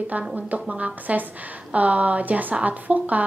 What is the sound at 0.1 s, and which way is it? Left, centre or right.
A woman's voice, right.